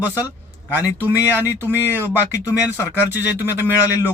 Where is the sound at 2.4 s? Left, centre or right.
Left.